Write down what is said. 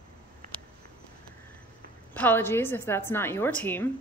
Apologies if that's not your team.